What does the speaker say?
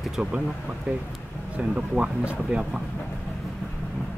Dicoba lah pakai sendok kuahnya seperti apa.